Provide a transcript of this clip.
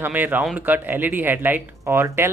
हमें round cut LED headlight और tell